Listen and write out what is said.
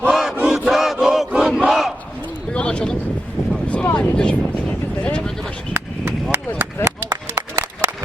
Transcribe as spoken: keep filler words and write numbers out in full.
Tabuta dokunma. Yol açalım. Geçin. Geçin arkadaşlar.